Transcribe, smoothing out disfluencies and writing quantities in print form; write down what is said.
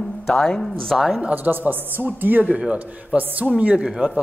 Dein Sein, also das, was zu dir gehört, was zu mir gehört,